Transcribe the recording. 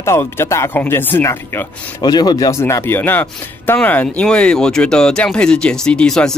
到比较大的空间是纳皮尔，我觉得会比较是纳皮尔。那当然，因为我觉得这样配置减 CD 算是。